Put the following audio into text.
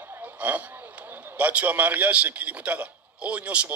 Hein? Bato ya mariage équilibre, tala oyo nyonso.